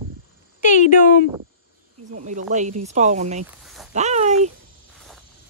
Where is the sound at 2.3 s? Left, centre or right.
Centre.